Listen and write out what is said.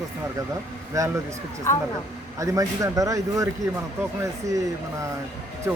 వస్తున్నారు కదా, వ్యాన్లో తీసుకొచ్చేస్తున్నారు కదా, అది మంచిది అంటారా? ఇదివరకు మనం తూకం వేసి మన ఇచ్చే.